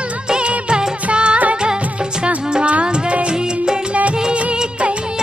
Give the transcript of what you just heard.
हमके बता द कहवा गइल लड़ी।